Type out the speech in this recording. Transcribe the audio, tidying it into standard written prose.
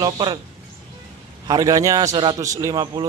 Loper. Harganya 150.